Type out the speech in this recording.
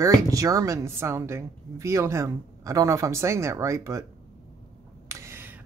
Very German sounding. Wilhelm. I don't know if I'm saying that right, but.